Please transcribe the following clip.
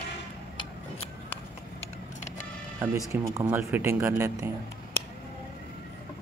अब इसकी मुकम्मल फिटिंग कर लेते हैं।